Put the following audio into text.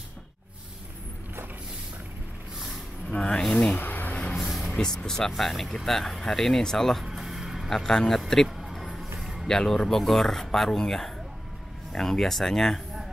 Nah, ini bis pusaka nih, kita hari ini insya Allah akan ngetrip jalur Bogor Parung ya, yang biasanya.